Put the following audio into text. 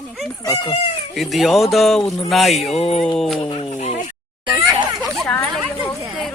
ಅಕ್ಕ, ಇದು ಯಾವ್ದೋ ಒಂದು ನಾಯಿ. ಓ. ಶಾಲೆಗೆ ಹೋಗ್ತಾ.